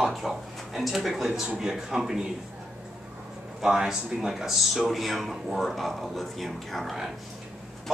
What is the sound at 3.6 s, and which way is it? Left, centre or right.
Speech, centre.